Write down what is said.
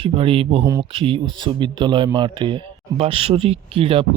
বাড়ি বহুমুখী উচ্চ বিদ্যালয় মাঠে বাৎসরিক ক্রীড়া।